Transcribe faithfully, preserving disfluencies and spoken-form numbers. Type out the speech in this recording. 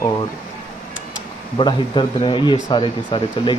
और बड़ा ही दर्द है, ये सारे के सारे चले।